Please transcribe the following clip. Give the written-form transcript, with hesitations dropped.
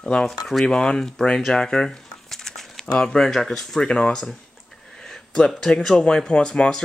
Along with Kuribon, Brainjacker. Brainjacker's freaking awesome. Flip, take control of one opponent's monster.